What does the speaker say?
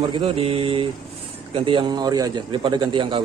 Gitu diganti yang ori aja daripada ganti yang KW.